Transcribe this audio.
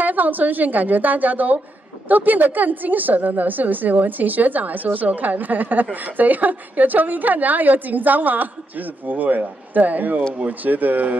开放春训，感觉大家都变得更精神了呢，是不是？我们请学长来说说看，怎样？有球迷看，怎样？有紧张吗？其实不会啦，对，因为我觉得。